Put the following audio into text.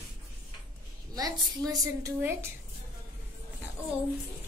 Let's listen to it. Oh.